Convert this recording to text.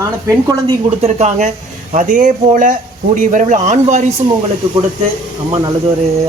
பெண் குழந்தையும் கொடுத்துருக்காங்க. அதே போல் கூடிய விரைவில் ஆண் வாரிசும் உங்களுக்கு கொடுத்து அம்மா நல்லது ஒரு.